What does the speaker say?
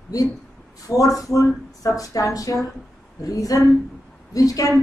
with forceful, substantial reason which can